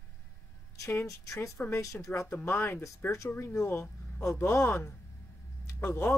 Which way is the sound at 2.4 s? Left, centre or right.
Left.